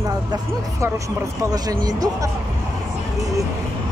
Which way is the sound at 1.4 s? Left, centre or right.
Right.